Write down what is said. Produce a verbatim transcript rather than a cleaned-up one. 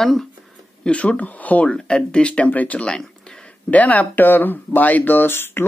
You should hold at this temperature line. Then after, by the slow